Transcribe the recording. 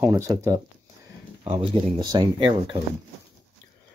Components hooked up, I was getting the same error code.